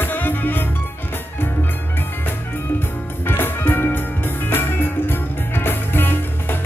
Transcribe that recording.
(no speech)